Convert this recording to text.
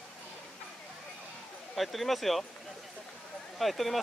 はい、撮りますよ。はい、撮ります。